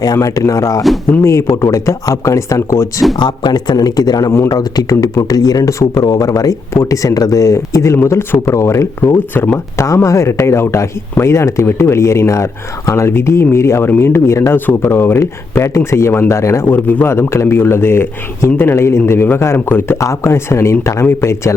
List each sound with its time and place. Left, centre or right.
0.0 s speech: left
1.2 s speech: left
3.2 s speech: left
9.7 s speech: left
13.1 s speech: left
16.6 s a man's voice: left
17.1 s speech: left
20.0 s speech: left